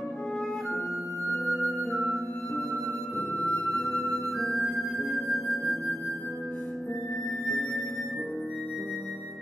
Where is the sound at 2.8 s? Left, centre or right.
Right.